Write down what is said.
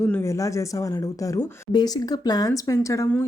నువ్వు ఎలా చేసావు అని అడుగుతారు. బేసిక్గా ప్లాంట్స్ పెంచడము.